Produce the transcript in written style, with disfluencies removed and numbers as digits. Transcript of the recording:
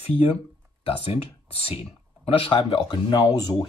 4, das sind 10. Und das schreiben wir auch genau so.